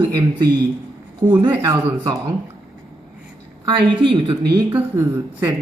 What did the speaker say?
Mg คูณด้วย L ส่วน2 I ที่อยู่จุดนี้ก็คือเศษ